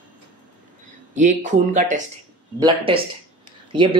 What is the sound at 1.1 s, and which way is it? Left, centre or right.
Speech, centre.